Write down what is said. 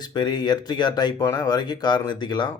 பெரிய எர்டிகா டைப்பான வரைக்கும் கார் நிறுத்திக்கலாம்.